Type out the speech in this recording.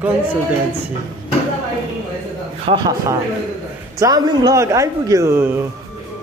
Consultancy. Chamling vlog आइपुग्यो।